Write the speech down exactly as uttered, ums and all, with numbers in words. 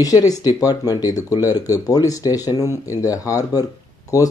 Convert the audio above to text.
Fisheries department இதுக்குள்ளே இருக்குது. Police ஸ்டேஷனும் இந்த ஹார்பர் கோஸ்ட்.